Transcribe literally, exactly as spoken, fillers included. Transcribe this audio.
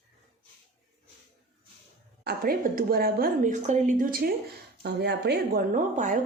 આપણે બધું બરાબર મિક્સ કરી લીધું છે. હવે આપણે ગોળનો પાયો.